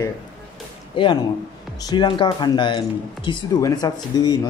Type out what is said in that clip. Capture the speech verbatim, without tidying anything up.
ඒ අනුව ශ්‍රී ලංකා කණ්ඩායමේ කිසිදු වෙනසක් සිදු වී.